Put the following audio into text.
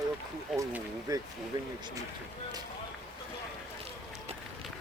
어유 500, 560m.